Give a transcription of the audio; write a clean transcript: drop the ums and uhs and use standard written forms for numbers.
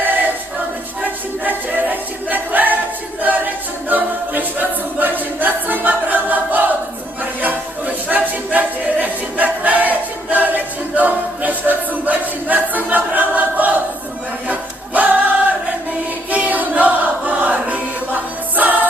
Личко, чинда, черечинда, клечинда, речиндо, личко, цумба, чинда, цумба, брала воду, цумбаря, личко, чинда, черечинда, клечинда, речиндо, личко, цумба, чинда, цумба, брала воду, цумбаря, вареників наварила.